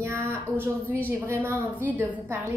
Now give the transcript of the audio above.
Aujourd'hui, j'ai vraiment envie de vous parler.